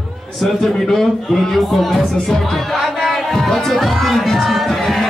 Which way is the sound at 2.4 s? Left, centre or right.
Centre.